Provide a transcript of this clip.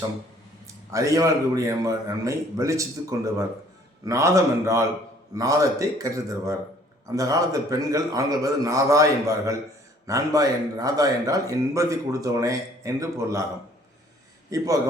அதிகமாக இருக்கக்கூடிய நம்ம நன்மை வெளிச்சத்துக்கு கொண்டு வருவார். நாதம் என்றால் நாதத்தை கற்றுத்தருவார். அந்த காலத்து பெண்கள் ஆண்கள் பார்த்து நாதா என்பார்கள். நாதா என்றால் இன்பத்தை கொடுத்தவனே என்று பொருளாகும். இப்போ.